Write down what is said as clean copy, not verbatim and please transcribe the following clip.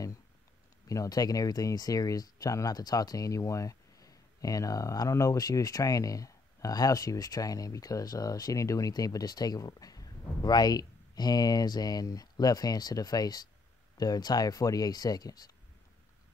You know, taking everything serious, trying not to talk to anyone. And I don't know what she was training, how she was training, because she didn't do anything but just take right hands and left hands to the face the entire 48 seconds.